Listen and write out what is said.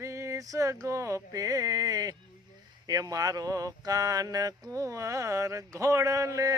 20 ગોપે, એ મારો કાન કુંવર ઘોડલે.